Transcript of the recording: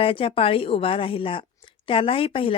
पाळी उभा राहिला. त्यालाही पहिला.